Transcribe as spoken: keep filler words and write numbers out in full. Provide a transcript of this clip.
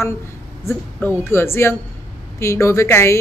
Dựng đồ thửa riêng. Thì đối với cái.